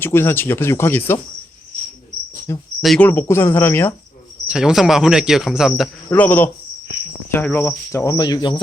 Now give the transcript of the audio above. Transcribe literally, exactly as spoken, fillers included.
찍고 있는 사람 지금 옆에서 욕하기 있어? 나 이걸로 먹고 사는 사람이야? 자, 영상 마무리할게요. 감사합니다. 일로 와봐, 너. 자, 일로 와봐. 자, 한번 영상.